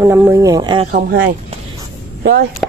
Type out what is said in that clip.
50.000 A02. Rồi.